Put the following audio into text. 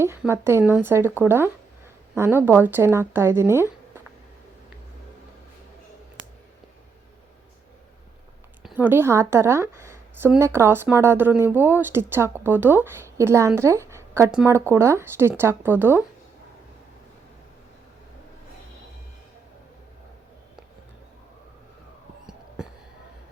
ಮತ್ತು ಇನ್ನೊಂದು ಸೈಡ್ ಕೂಡ ನಾನು ಬಾಲ್ ಚೈನ್ ಹಾಕ್ತಾಯಿದ್ದೀನಿ. ನೋಡಿ, ಆ ಥರ ಸುಮ್ಮನೆ ಕ್ರಾಸ್ ಮಾಡಾದರೂ ನೀವು ಸ್ಟಿಚ್ ಹಾಕ್ಬೋದು, ಇಲ್ಲ ಅಂದರೆ ಕಟ್ ಮಾಡಿ ಕೂಡ ಸ್ಟಿಚ್ ಹಾಕ್ಬೋದು.